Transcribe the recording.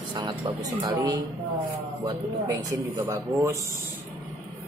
Sangat bagus sekali. Buat tutup bensin juga bagus.